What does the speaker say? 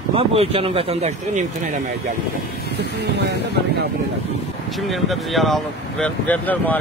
Mən bu ölkənin vətəndaşlığını imtina eləməyə gəlmişəm. Çıxsın nümayəndə məni qəbul eləsin. 2020-də bizi yaralı verdilər.